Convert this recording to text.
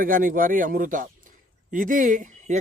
Organic వారి అమృత. ఇది.